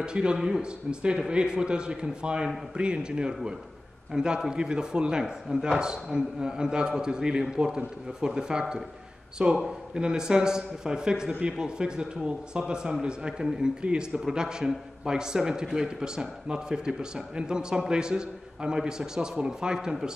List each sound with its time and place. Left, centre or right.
0.0 s a man's voice: centre